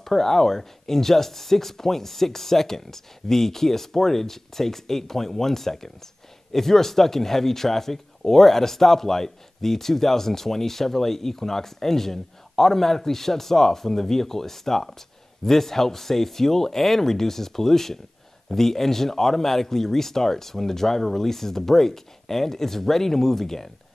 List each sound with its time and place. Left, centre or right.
0.0 s speech: centre